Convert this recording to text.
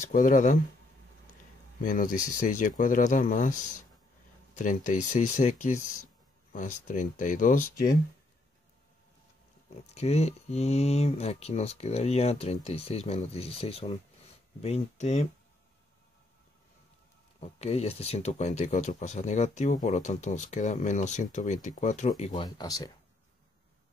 Cuadrada menos 16y cuadrada más 36x más 32y. Ok, y aquí nos quedaría 36 menos 16 son 20. Ok, este 144 pasa a negativo, por lo tanto nos queda menos 124 igual a 0.